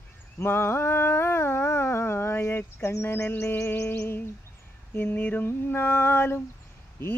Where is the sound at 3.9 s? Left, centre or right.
Left.